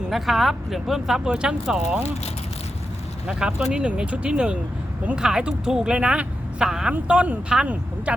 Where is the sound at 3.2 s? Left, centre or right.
Centre.